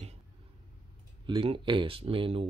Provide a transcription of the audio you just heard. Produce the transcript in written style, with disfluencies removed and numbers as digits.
Link Edge Menu.